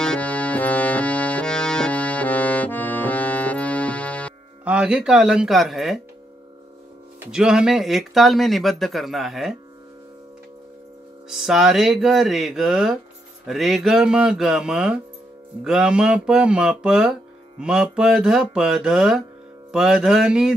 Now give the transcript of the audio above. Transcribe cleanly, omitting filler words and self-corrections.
आगे का अलंकार है जो हमें एक ताल में निबद्ध करना है। सारे ग रे ग रे ग म ग म ग म प म प म प ध प ध प ध नि।